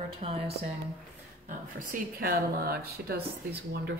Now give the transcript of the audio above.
Advertising for seed catalogs. She does these wonderful